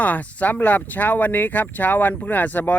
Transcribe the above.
สำหรับเช้าวันนี้ครับเช้าวันพฤหัสบ